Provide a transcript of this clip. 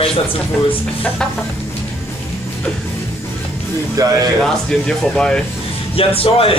Racer zu Fuß. Geil. Ich rast dir an dir vorbei. Ja, toll!